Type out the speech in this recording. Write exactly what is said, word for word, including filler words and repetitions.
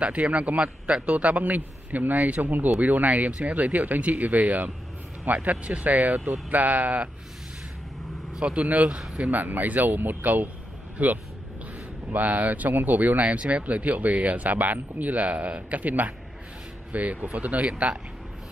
Tại thì em đang có mặt tại Toyota Bắc Ninh. Thì hôm nay trong khuôn khổ video này thì em xin phép giới thiệu cho anh chị về ngoại thất chiếc xe Toyota Fortuner phiên bản máy dầu một cầu thường. Và trong khuôn khổ video này em xin phép giới thiệu về giá bán cũng như là các phiên bản về của Fortuner hiện tại.